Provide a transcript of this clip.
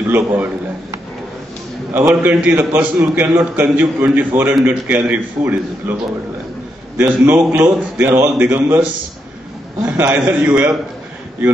Below poverty line. Our country, the person who cannot consume 2400 calorie food is below poverty line. There's no clothes, they are all Digambars. Either you have,